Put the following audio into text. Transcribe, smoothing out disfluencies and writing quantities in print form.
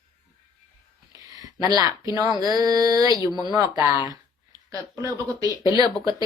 นั่นล่ะ พี่น้องเอ้ยอยู่เมืองนอกกา ก็เรื่องปกติ เป็นเรื่องปกติ